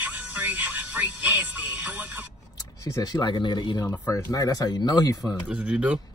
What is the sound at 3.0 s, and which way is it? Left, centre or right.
Speech, left.